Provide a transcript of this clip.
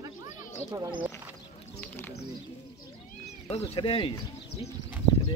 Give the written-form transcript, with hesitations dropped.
ڇڏي آيو.